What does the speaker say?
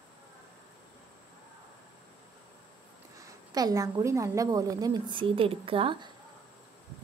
അപ്പം എല്ലാം കൂടി നല്ലപോലെ ഒന്ന് മിക്സ് ചെയ്തെടുക്കുക.